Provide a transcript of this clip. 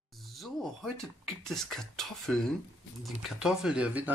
So, heute gibt es Kartoffeln. Den Kartoffel, der wird